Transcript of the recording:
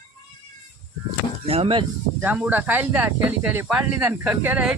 ને અમે જાંબુડા ખાઈ લીધા, ઠેલી ઠેલી પાડી લીધા ને ખખેરે.